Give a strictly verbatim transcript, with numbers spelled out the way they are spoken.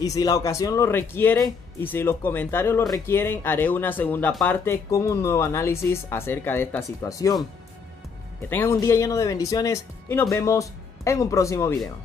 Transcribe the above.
Y si la ocasión lo requiere y si los comentarios lo requieren, haré una segunda parte con un nuevo análisis acerca de esta situación. Que tengan un día lleno de bendiciones y nos vemos en un próximo video.